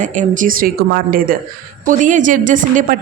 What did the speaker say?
MG ശ്രീകുമാറിന്റേത്. പുതിയ ജഡ്ജസിന്റെ.